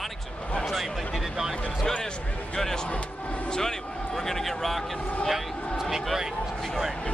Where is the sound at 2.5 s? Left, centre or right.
Centre.